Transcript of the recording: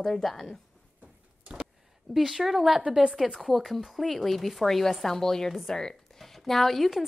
They're done. Be sure to let the biscuits cool completely before you assemble your dessert. Now you can